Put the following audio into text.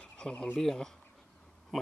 Anamwambia.